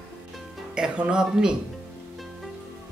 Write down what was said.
এখনো আপনি?